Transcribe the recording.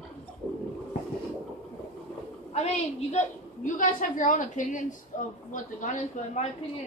I mean, you guys have your own opinions of what the gun is, but in my opinion,